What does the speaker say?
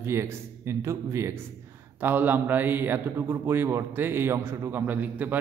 Vx into Vx। তাহলে আমরা এই এতটুকুর পরিবর্তে এই অংশটুকু আমরা লিখতে পারি।